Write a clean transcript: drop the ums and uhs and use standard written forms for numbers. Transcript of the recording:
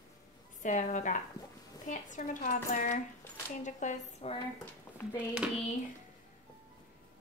So I got pants for my toddler, change of clothes for baby.